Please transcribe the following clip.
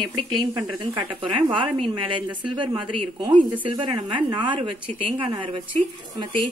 எப்படி க்ளீன் பண்றதுன்னு காட்ட போறேன். வாழை மீன் மேல இந்த சில்வர் மாதிரி இருக்கும். இந்த சில்வரை நம்ம நார் வச்சு, தேங்காய் நார் வச்சு நம்ம.